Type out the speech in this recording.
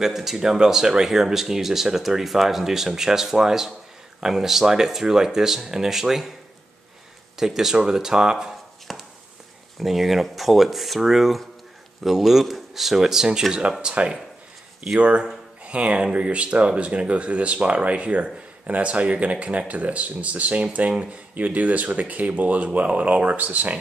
Got the two dumbbell set right here. I'm just going to use this set of 35s and do some chest flies. I'm going to slide it through like this initially. Take this over the top, and then you're going to pull it through the loop so it cinches up tight. Your hand or your stub is going to go through this spot right here, and that's how you're going to connect to this. And it's the same thing, you would do this with a cable as well. It all works the same.